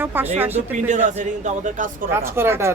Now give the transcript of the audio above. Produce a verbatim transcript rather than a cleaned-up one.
কিন্তু প্রিন্টের আছে, এটা কিন্তু আমাদের কাজ করা। কাজ করাটা।